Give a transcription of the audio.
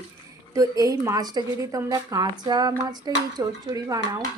তো এই মাছটা যদি তোমরা কাঁচা মাছটাই চচ্চড়ি বানাও।